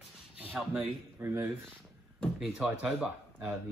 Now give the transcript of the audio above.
And help me remove the entire tow bar, the